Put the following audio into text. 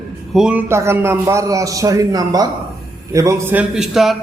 ফুল টাকার নাম্বার, রাজশাহীর নাম্বার এবং সেলফ স্টার্ট।